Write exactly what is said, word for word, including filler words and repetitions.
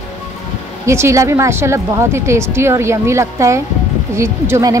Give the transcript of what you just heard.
ये चीला भी माशाल्लाह बहुत ही टेस्टी और यमी लगता है। ये जो मैंने।